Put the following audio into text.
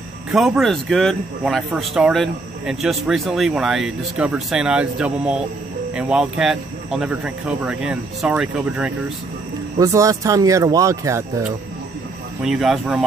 Cobra is good when I first started, and just recently when I discovered St. Ides Double Malt and Wildcat, I'll never drink Cobra again. Sorry, Cobra drinkers. When was the last time you had a Wildcat, though? When you guys were in my